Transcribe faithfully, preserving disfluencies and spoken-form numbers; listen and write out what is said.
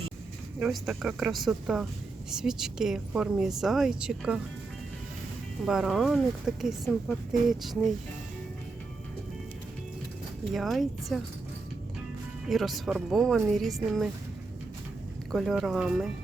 І ось така красота. Свічки в формі зайчика, бараник такий симпатичний, яйця і розфарбований різними кольорами.